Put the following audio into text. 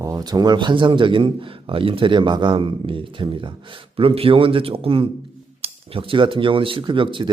정말 환상적인 인테리어 마감이 됩니다. 물론 비용은 이제 조금 벽지 같은 경우는 실크 벽지.